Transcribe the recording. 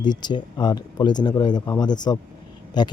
দিচ্ছে। আর পলিথিনে করে দেখো আমাদের সব।